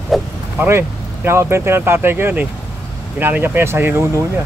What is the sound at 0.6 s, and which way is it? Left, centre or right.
Speech, right.